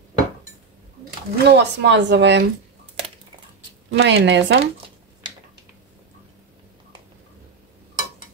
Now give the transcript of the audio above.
Дно смазываем майонезом.